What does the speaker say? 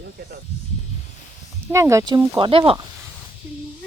Nyaj nkawd tsis mus kov dej pom.